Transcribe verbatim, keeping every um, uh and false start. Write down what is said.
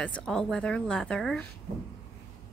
It's all-weather leather.